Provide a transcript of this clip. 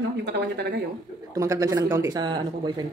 No? Yung katawan niya talaga, yo. Tumangkad lang siya ng kaunti sa ano ko, boyfriend.